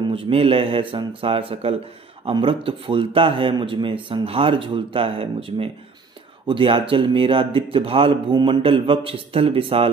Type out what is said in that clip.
मुझ में लय है संसार सकल। अमृत फूलता है मुझ में, संहार झूलता है मुझ में। उदयाचल मेरा दीप्त भाल, भूमंडल वक्ष स्थल विशाल।